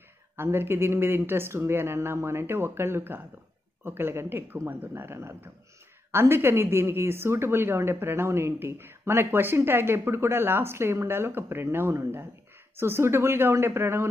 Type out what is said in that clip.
అందరికీ దీని మీద ఇంట్రెస్ట్ ఉంది అని అన్నాము అని అంటే ఒక్కళ్ళు కాదు, ఒకళ్ళకంటే ఎక్కువ మంది ఉన్నారని అర్థం. అందుకని దీనికి సూటబుల్గా ఉండే ప్రొనౌన్ ఏంటి? మన క్వశ్చన్ ట్యాగ్లో ఎప్పుడు కూడా లాస్ట్లో ఏముండాలి? ఒక ప్రొనౌన్ ఉండాలి. సో సూటబుల్గా ఉండే ప్రొనౌన్.